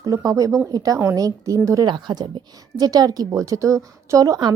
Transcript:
পাবো এবং এটা অনেক দিন ধরে রাখা যাবে, যেটা আর কি বলছে। তো চলো।